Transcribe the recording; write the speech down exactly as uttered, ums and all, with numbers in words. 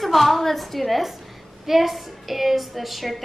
First of all, let's do this. This is the shirt.